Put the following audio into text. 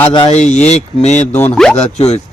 आज आहे 1 मे 2024.